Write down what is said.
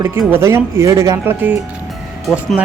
ఉదయం 7 గంటలకి వస్తుంది.